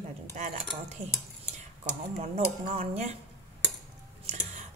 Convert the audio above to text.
Là chúng ta đã có thể có món nộm ngon nhé.